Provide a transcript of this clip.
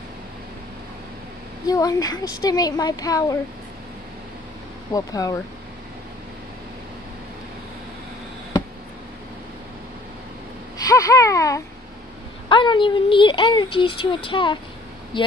You underestimate my power. What power? Haha! I don't even need energies to attack. Yeah,